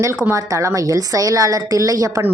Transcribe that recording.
செந்தில்குமார் தலைமையில் செயலாளர் தில்லையப்பன்.